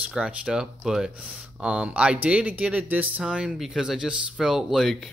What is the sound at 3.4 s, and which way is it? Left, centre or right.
Speech, centre.